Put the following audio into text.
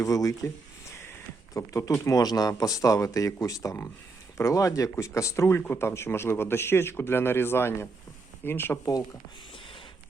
Великі. Тобто тут можна поставити якусь там приладдя, якусь каструльку там, чи, можливо, дощечку для нарізання. Інша полка.